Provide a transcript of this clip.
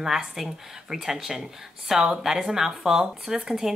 Lasting Retention. So that is a mouthful. So this contains